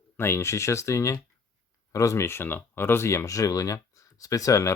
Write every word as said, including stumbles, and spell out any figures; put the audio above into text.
На іншій частині розміщено роз'єм живлення, спеціальне.